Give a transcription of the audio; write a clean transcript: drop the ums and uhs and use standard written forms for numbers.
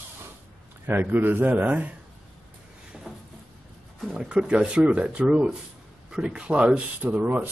How good is that, eh? I could go through with that drill. It's pretty close to the right